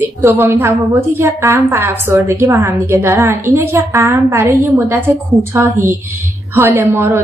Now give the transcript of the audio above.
دومین تفاوتی که غم و افسردگی با همدیگه دارن اینه که غم برای یه مدت کوتاهی حال ما رو.